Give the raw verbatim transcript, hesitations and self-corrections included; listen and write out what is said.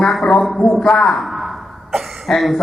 นักรบผู้กล้า แห่ง